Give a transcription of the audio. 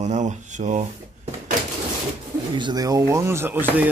an hour. So these are the old ones. That was the